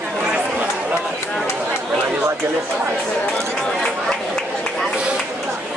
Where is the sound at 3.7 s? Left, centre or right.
Centre.